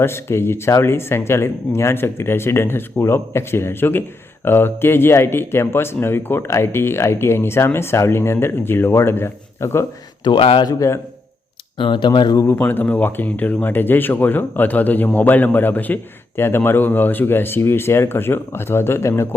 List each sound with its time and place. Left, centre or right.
0.0 s speech: left
10.2 s speech: left
10.7 s speech: left
11.8 s speech: left
12.5 s speech: left